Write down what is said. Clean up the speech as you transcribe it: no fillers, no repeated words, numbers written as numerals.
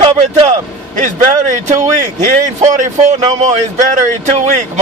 Cover top. His battery too weak. He ain't 44 no more. His battery too weak.